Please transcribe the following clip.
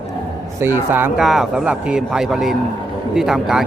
439สำหรับทีมไพพลินที่ทำการ